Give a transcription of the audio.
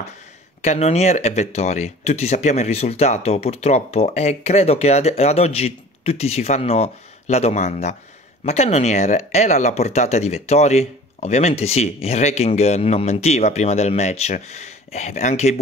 Cannonier e Vettori. Tutti sappiamo il risultato, purtroppo, e credo che ad oggi tutti si fanno la domanda: ma Cannonier era alla portata di Vettori? Ovviamente sì, il ranking non mentiva prima del match, anche i